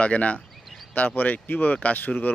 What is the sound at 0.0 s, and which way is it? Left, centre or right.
Speech, left.